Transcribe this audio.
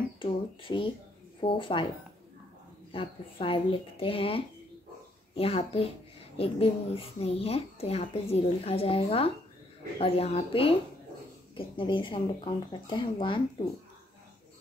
2 3 4 5। यहाँ पे 5 लिखते हैं। यहाँ पे एक भी बीन्स नहीं है तो यहाँ पे 0 लिखा जाएगा। और यहाँ पे कितने बीन्स हम लोग काउंट करते हैं, 1 2।